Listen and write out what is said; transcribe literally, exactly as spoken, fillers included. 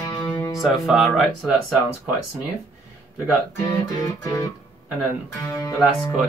So far, right? So that sounds quite smooth. We got do, do, do, and then the last chord.